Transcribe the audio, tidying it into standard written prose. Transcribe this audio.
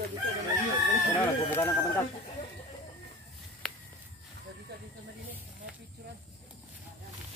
Ano, nagbubuga ng kamandag.